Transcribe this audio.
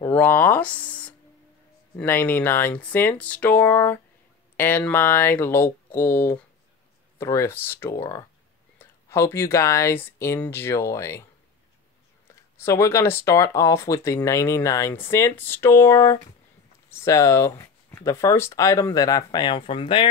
Ross, 99 cent store, and my local thrift store. Hope you guys enjoy. So we're going to start off with the 99 cent store. So the first item that I found from there.